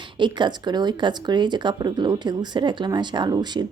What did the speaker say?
এই কাজ করে ওই কাজ করে এই যে কাপড়গুলো উঠে গুছিয়ে রাখলাম, এসে আলু সিদ্ধ।